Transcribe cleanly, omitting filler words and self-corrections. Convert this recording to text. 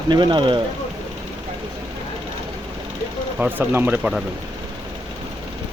নেবেন আর হোয়াটসঅ্যাপ নাম্বারে পাঠাবেন।